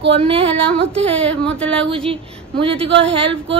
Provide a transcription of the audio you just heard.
କନେ ହେଲା ମତେ ଲାଗୁଛି ମୁଁ ଯେତିକ ହେଲ୍ପ।